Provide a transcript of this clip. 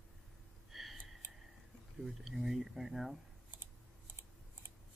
Do it anyway right now.